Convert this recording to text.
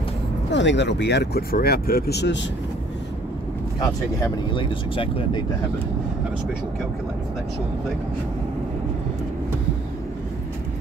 I think that'll be adequate for our purposes. Can't tell you how many litres exactly. I need to have a special calculator for that sort of thing.